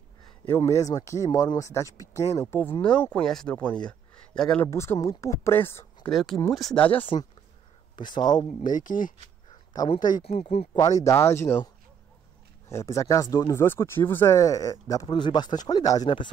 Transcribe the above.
Eu mesmo aqui moro numa cidade pequena, o povo não conhece hidroponia. E a galera busca muito por preço. Creio que muita cidade é assim. O pessoal meio que tá muito aí com qualidade, não. Apesar que nos dois cultivos dá para produzir bastante qualidade, né, pessoal?